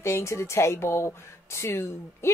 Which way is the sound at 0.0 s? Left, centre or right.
Left.